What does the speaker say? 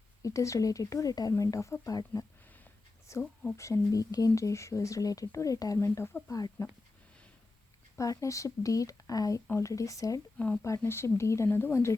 It is related to retirement of a partner. So option B, gain ratio is related to retirement of a partner. Partnership deed, I already said, partnership deed ಅನ್ನೋದು ಒಂದು.